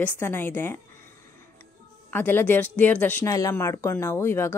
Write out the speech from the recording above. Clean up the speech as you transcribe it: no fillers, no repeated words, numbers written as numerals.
ದೇವಸ್ಥಾನ ಇದೆ. ಅದೆಲ್ಲ ದೇವ್ರ ದರ್ಶನ ಎಲ್ಲ ಮಾಡ್ಕೊಂಡು ನಾವು ಇವಾಗ.